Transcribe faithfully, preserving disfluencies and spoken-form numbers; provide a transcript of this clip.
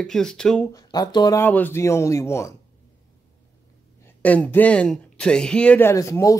Kiss too? I thought I was the only one. And then to hear that it's most